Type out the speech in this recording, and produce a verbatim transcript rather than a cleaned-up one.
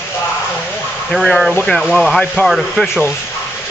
Here we are looking at one of the high-powered officials.